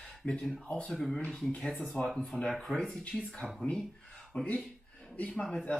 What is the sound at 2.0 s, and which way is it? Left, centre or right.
Speech, left.